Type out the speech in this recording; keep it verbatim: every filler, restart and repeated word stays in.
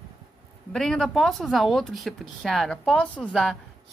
Brenda, posso usar outro tipo de tiara? Posso usar